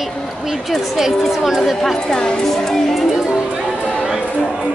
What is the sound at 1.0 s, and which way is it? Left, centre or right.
Speech, centre.